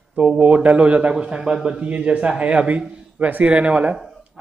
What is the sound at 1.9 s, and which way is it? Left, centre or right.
A man's voice, right.